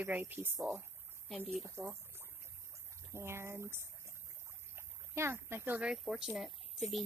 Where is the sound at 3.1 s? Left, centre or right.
Right.